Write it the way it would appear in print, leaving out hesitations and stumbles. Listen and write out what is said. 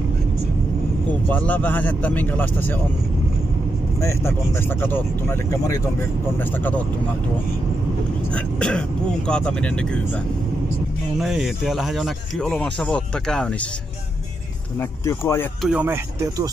Kuvaillaan vähän se, että minkälaista se on mehtäkoneesta katsottuna, eli monitoimikoneesta katsottuna tuo puun kaataminen nykyään. No niin, täällähän jo näkyy olevan savotta käynnissä. Tuo näkyy, kun ajettu jo mehteä tuossa.